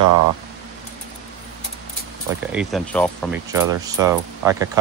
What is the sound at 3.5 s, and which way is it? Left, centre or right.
Speech, centre.